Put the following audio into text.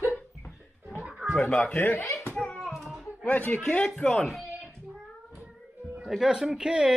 Where's my cake? Where's your cake gone? I got some cake.